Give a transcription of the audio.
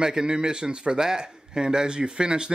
Making new missions for that, and as you finish